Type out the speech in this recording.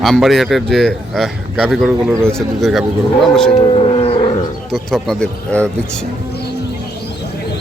আমবাড়িহাটের যে গাভী গরুগুলো রয়েছে, দুধের গাভী গরুগুলো, আমরা সেই গরুগুলোর তথ্য আপনাদের দিচ্ছি।